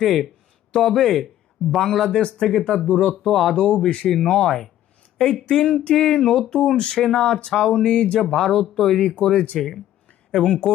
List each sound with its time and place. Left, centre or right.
0.0 s speech: centre; by 3.2 s left
3.2 s speech: centre
3.5 s speech: left
4.4 s speech: centre
8.2 s speech: centre
9.6 s speech: centre